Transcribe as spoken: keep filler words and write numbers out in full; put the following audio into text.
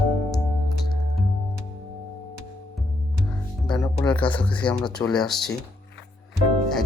বেনাপোলের কাছাকাছি আমরা চলে আসছি।